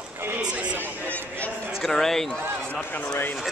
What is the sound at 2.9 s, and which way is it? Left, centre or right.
Speech, left.